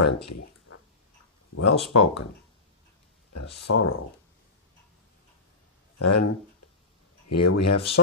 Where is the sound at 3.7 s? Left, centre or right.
Left.